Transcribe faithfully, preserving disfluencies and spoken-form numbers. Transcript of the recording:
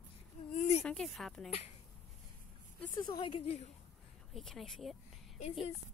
Something's happening. This is all I can do. Wait, can I see it? This is.